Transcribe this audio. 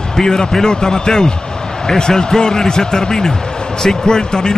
Pide la pelota Mateus. Es el córner y se termina. 50 minutos.